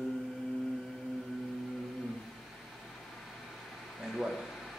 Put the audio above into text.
And what?